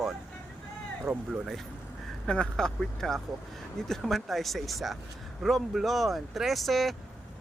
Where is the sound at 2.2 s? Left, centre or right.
Centre.